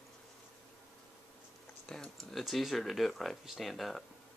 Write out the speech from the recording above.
It's easier to do it right if you stand up.